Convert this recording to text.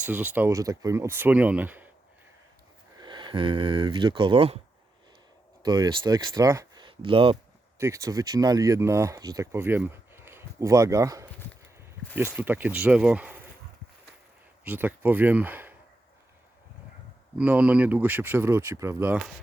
Zostało, że tak powiem, odsłonione widokowo. To jest ekstra. Dla tych, co wycinali, jedna, że tak powiem, uwaga. Jest tu takie drzewo, że tak powiem, no ono niedługo się przewróci, prawda?